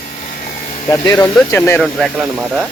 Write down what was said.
పెద్ద 2 చిన్న 2 రెక్కలు అనమాట.